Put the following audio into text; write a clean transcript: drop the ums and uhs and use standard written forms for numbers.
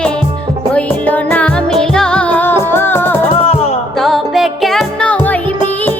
হইল না মিলন, তবে কেন ওই?